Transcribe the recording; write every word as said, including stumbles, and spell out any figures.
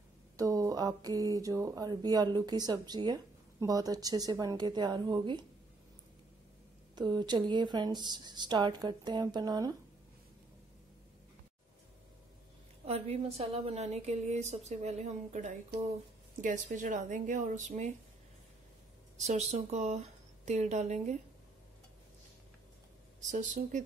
तो आपकी जो अरबी आलू की सब्जी है बहुत अच्छे से बनके तैयार होगी। तो चलिए फ्रेंड्स, स्टार्ट करते हैं बनाना। अरबी मसाला बनाने के लिए सबसे पहले हम कढ़ाई को गैस पे चढ़ा देंगे और उसमें सरसों का तेल डालेंगे। सरसों के